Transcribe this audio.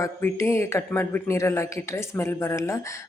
ಹಾಕ್ಬಿಟ್ಟು ಕಟ್ ಮಾಡಿಬಿಟ್ಟು ನೀರಲ್ಲಿ ಹಾಕಿಟ್ರೆ ಸ್ಮೆಲ್ ಬರಲ್ಲ.